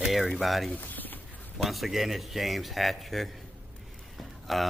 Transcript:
Hey everybody, once again it's James Hatcher.